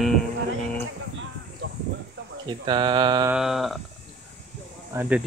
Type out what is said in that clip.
Kita ada di